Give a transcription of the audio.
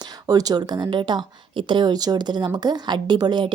ഒഴിച്ചു കൊടുക്കുന്നുണ്ട് കേട്ടോ. ഇത്രയും ഒഴിച്ചു കൊടുത്തിട്ട് നമുക്ക് അടിപൊളിയായിട്ട്.